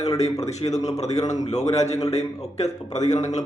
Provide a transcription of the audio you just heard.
പ്രതിഷേധങ്ങളും പ്രതികരണങ്ങളും ലോകരാജ്യങ്ങളുടെയും ഒക്കെ പ്രതികരണങ്ങളും.